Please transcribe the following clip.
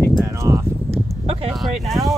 Take that off. Okay, right now.